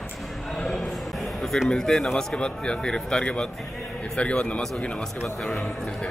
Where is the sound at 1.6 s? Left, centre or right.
Centre.